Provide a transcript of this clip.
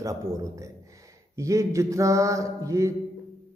पोर होता है। ये जितना ये।